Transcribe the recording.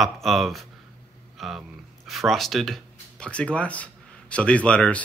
Of frosted plexiglass. So these letters